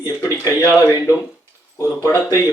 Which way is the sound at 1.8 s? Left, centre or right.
Left.